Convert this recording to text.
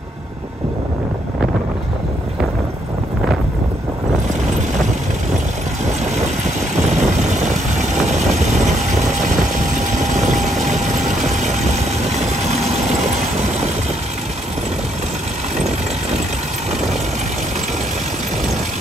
(no speech)